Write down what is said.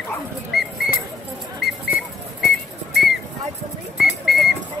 I believe people have been.